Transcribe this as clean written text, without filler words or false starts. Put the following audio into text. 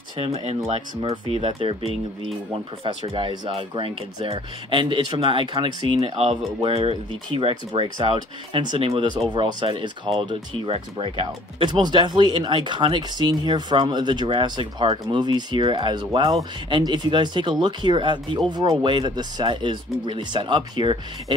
Tim and Lex Murphy, that they're being the one professor guy's grandkids there. And it's from that iconic scene of where the T-Rex breaks out, hence the name of this overall set is called T-Rex Breakout. It's most definitely an iconic scene here from the Jurassic Park movies here as well. And if you guys take a look here at the overall way that the set is really set up here,